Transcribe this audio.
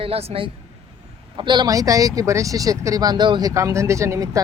कैलास नाईक. आपल्याला माहीत आहे की बरेचसे शेतकरी बांधव हे कामधंद्याच्या निमित्तानं.